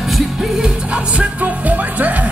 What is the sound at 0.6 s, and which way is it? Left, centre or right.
Music, right.